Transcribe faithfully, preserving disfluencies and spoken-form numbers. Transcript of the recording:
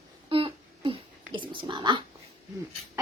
Mm. Kiss mo si mama. Mm.